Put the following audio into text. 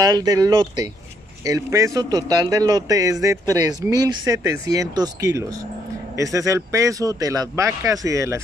Del lote. El peso total del lote es de 3.700 kilos. Este es el peso de las vacas y de las